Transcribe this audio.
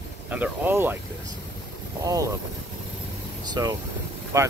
And they're all like this, all of them. So by